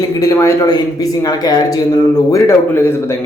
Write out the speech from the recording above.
കിടിലമായിട്ടുള്ള NPC-കളൊക്കെ add ചെയ്യുന്നുണ്ട്, ഒരു ഡൗട്ടും ഇല്ല.